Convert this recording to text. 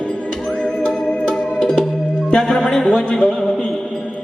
त्याचप्रमाणे बुवांची गवळण होती.